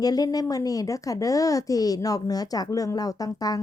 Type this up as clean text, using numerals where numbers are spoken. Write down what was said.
ยายลินในมื้อนี้เด้อค่ะเด้อ ที่นอกเหนือจากเรื่องเล่าต่างๆ